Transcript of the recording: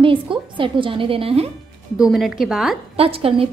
हमें इसको सेट हो जाने देना है। 2 मिनट के बाद टच करने।